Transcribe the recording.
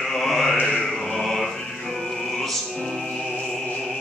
I love you so.